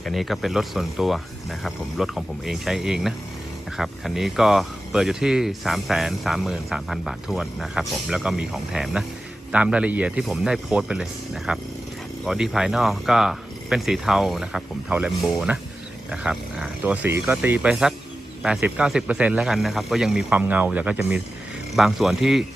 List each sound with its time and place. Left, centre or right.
0.0 s speech: centre